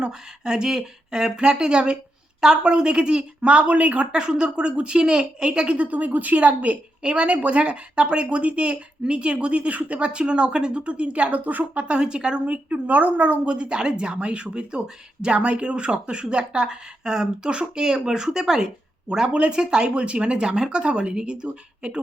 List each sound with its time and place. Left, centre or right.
0.0 s speech: centre; by 4.1 s right
4.1 s speech: right
12.5 s speech: right